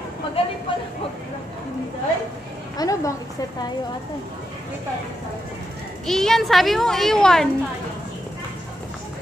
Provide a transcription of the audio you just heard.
Magaling pala mag-vlog, Inday. Ano bang exit tayo, ate? Iyan, sabi mo iwan.